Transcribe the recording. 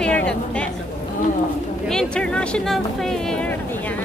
Fair dante. International Fair. Ayan.